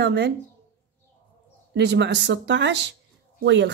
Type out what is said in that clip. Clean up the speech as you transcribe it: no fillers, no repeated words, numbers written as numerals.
من نجمع ال16 ويا.